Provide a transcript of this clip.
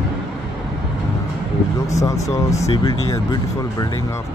It looks also CBD, a beautiful building of